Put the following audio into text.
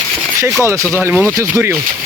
Ще й колесо загальмував, ну ти здурів.